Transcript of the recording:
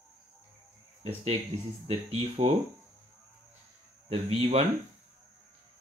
Let's take this is the T4, the V1.